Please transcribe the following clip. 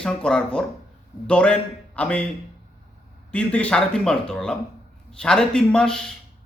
করার পর ধরেন আমি 3 থেকে 3.5 মাস ধরলাম, 3.5 মাস।